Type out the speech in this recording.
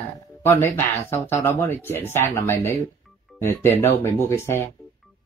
Con lấy vàng sau sau đó mới lại chuyển sang là mày lấy tiền đâu mày mua cái xe.